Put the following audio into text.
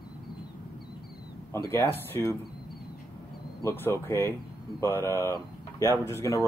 On the gas tube, looks okay, but yeah, we're just gonna